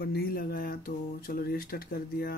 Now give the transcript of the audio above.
नहीं लगाया, तो चलो रीस्टार्ट कर दिया।